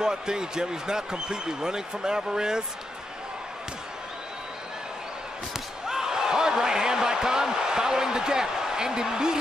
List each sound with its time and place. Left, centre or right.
0.0 s speech: right
5.9 s basketball bounce: centre